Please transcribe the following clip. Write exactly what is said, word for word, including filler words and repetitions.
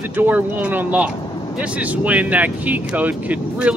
The door won't unlock. This is when that key code could really